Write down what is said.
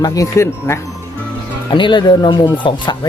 มากยิ่งขึ้นนะ อันนี้เราเดินมามุมของสระว่าย